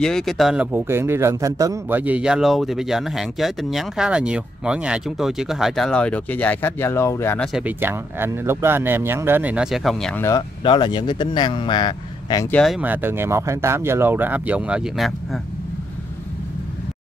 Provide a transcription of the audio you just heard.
Với cái tên là phụ kiện đi rừng Thanh Tuấn, bởi vì Zalo thì bây giờ nó hạn chế tin nhắn khá là nhiều. Mỗi ngày chúng tôi chỉ có thể trả lời được cho vài khách Zalo rồi nó sẽ bị chặn. Lúc đó anh em nhắn đến thì nó sẽ không nhận nữa. Đó là những cái tính năng mà hạn chế mà từ ngày 1 tháng 8 Zalo đã áp dụng ở Việt Nam ha.